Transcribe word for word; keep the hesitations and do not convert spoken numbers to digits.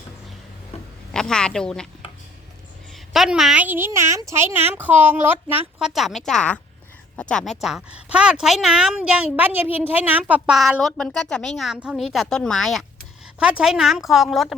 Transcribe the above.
แล้วพาดูนะ ต้นไม้อีนี้น้ำใช้น้ำคลองรดนะพ่อจ๋าแม่จ๋า พ่อจ๋าแม่จ๋าถ้าใช้น้ำอย่างบ้านยายพินใช้น้ำประปารดมันก็จะไม่งามเท่านี้จ้ะต้นไม้อะ ถ้าใช้น้ำคลองรด